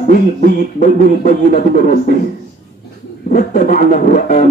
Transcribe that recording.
Bil bayyinati min rabbih. Fattaba'nahu wa.